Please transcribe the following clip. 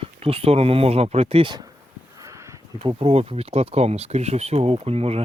В ту сторону можна пройтись і попробувати під кладками. Скоріше всього, окунь може.